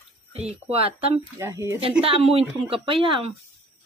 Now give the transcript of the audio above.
Ei khua tam. Ya hi. En ta muin thum ka pai a.